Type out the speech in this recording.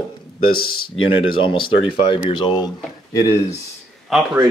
This unit is almost 35 years old. It is operating.